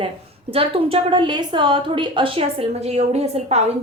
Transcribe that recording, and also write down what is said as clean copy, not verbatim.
जर तुमच्याकडं लेस थोडी अशी असेल, म्हणजे एवढी असेल, पाव.